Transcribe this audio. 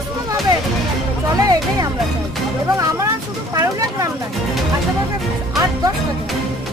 ভাবে চলে, এটাই আমরা চাই। এবং আমরা শুধু পারুলিয়া গ্রাম নয়, আশেপাশে 8-10টা গ্রাম।